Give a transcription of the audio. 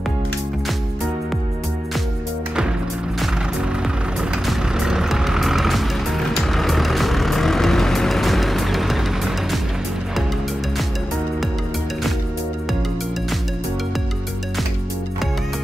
(no speech)